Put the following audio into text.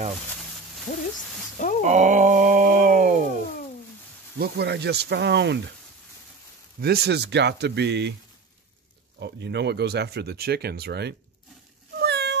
What is this? Oh! Oh! Look what I just found. This has got to be... Oh, you know what goes after the chickens, right?